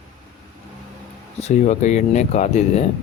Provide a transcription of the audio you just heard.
So ಇವಾಗ ಎಣ್ಣೆ ಕಾದಿದೆ.